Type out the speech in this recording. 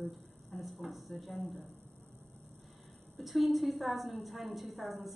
And a sponsor's agenda. Between 2010 and 2016,